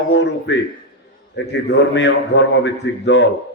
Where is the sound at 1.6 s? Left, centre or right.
Left.